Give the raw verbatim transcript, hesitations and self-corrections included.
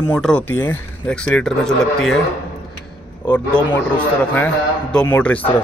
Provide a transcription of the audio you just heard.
Motor होती है accelerator में जो लगती है, और दो मोटर उस तरफ हैं, दो मोटर इस तरफ।